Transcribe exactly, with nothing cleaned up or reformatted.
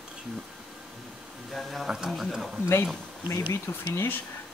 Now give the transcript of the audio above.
Attends, attends, attends. Maybe, maybe to finish,